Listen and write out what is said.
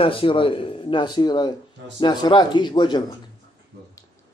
ناصراتیش بۆ جەمعك.